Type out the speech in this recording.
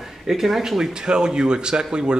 It can actually tell you exactly where